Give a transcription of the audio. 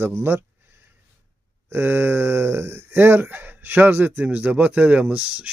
Bunlar. Eğer şarj ettiğimizde bataryamız